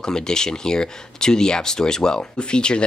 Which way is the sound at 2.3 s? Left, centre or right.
Left.